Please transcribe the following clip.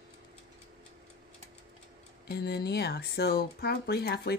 And then yeah, so probably halfway